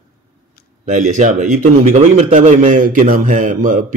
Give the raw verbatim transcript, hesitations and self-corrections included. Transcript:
ले लिया श्याम भाई, ये तो नू भी कहा मेरे भाई मैं के नाम है।